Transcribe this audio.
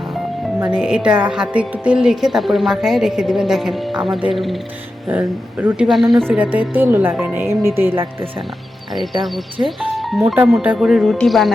মানে এটা হাতে একটু তেল রেখে তারপরে মাখায় রেখে দিবেন। দেখেন আমাদের রুটি বানানো ফিরাতে তেলও লাগে না, এমনিতেই লাগতেছে না। আর এটা হচ্ছে মোটা মোটা করে রুটি বানায়।